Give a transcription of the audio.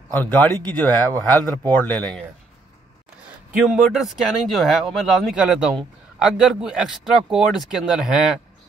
और गाड़ी की जो है वो हेल्थ रिपोर्ट ले लेंगे। कंप्यूटर स्कैनिंग जो है वो मैं लाजमी कर लेता हूँ। अगर कोई एक्स्ट्रा कोड इसके अंदर है।